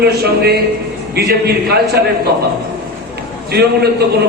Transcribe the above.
সঙ্গে বিজেপির কালচারের তফাৎ। তৃণমূলের তো কোনো